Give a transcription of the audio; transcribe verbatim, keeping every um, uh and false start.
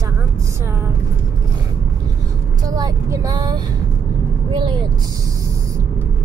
Dance. Uh, so like, you know, really it's.